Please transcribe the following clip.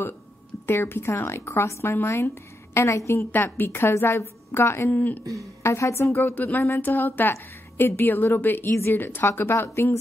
Therapy kind of like crossed my mind. And I think that because I've had some growth with my mental health, that it'd be a little bit easier to talk about things.